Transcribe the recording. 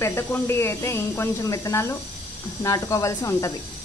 పెద్ద కుండీ అయితే ఇంకొంచెం విత్తనాలు నాటుకోవాల్సి ఉంటుంది.